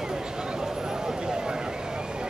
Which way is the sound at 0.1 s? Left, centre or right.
Centre.